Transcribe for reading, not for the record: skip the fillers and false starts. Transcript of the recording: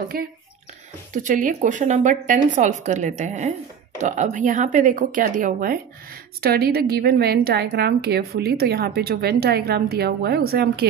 Okay, तो चलिए question number 10 solve कर लेते हैं। तो अब यहाँ पे देखो क्या दिया हुआ है, study the given Venn diagram carefully. तो यहाँ पे जो वेन डायग्राम दिया हुआ है उसे हम